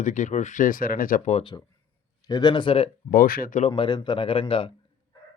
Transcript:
కృషి చేశారని చెప్పవచ్చు. ఏదైనా సరే భవిష్యత్తులో మరింత నగరంగా.